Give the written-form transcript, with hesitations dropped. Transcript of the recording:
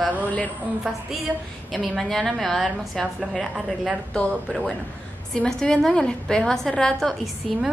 Va a oler un fastidio y a mí mañana me va a dar demasiada flojera arreglar todo, pero bueno, sí me estoy viendo en el espejo hace rato y sí me